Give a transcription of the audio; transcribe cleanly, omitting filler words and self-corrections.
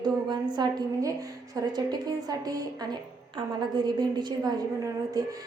दोघांसाठी म्हणजे स्वराच्या टिफिनसाठी आणि आम्हाला घरी भेंडीची भाजी बनवणार होते.